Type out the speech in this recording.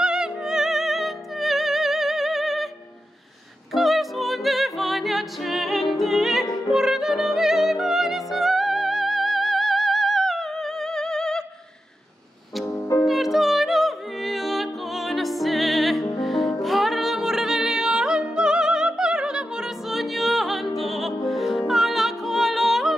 Venti, che son dei vani accenti, portano via con sé. Portano via con sé. Parlo d'amor vegliando, parlo d'amor sognando, alla.